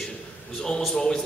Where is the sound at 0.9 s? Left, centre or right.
Centre.